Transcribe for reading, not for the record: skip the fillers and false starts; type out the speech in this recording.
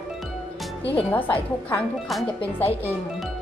ที่เห็นเขาใส่ทุกครั้งทุกครั้งจะเป็นไซส์ M.